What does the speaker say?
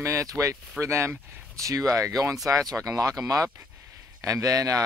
Minutes, wait for them to go inside so I can lock them up, and then